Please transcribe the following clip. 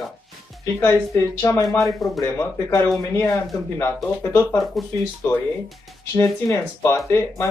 Frica este cea mai mare problemă pe care omenirea a întâmpinat-o pe tot parcursul istoriei și ne ține în spate mai